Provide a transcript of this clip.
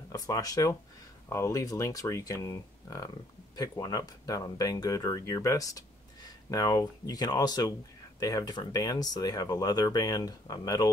A flash sale. I'll leave links where you can pick one up down on Banggood or GearBest. Now you can also, they have different bands, so they have a leather band, a metal.